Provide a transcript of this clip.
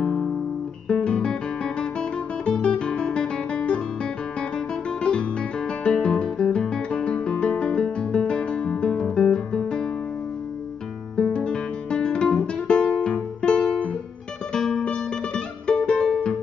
(no speech)